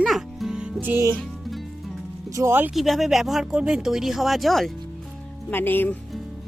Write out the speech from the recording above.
না যে জল কিভাবে ব্যবহার করবেন, তৈরি হওয়া জল, মানে।